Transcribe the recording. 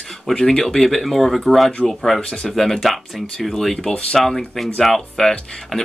Or do you think it'll be a bit more of a gradual process of them adapting to the league above, sounding things out first, and it